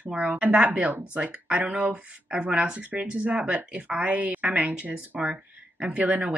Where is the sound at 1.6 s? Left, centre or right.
Right.